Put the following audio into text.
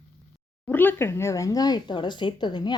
உருளைக்கிழங்கு வெங்காயத்தோடு சேர்த்ததுமே.